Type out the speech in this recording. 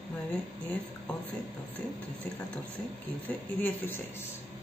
9, 10, 11, 12, 13, 14, 15 y 16.